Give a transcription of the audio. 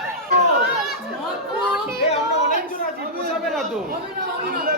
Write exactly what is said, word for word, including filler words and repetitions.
আমরা অনেকজন আছি, পোষাবে না তো।